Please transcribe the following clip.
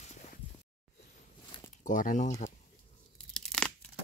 กอละน้อยครับ